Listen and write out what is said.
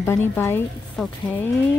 Bunny Bites, okay.